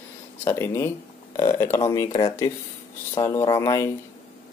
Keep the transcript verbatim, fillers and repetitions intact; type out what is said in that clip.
Saat ini eh, ekonomi kreatif selalu ramai.